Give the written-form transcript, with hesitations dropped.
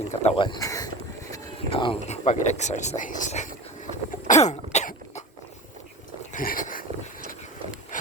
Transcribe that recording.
Katawan ang pag-exercise.